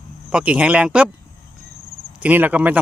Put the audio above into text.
พอกิ่งแข็งแรงปุ๊บ ทีนี้เราก็ไม่ต้อง